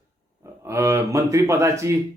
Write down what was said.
मंत्रिपदाची.